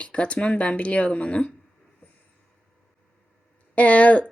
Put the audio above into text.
Katman, ben biliyorum onu.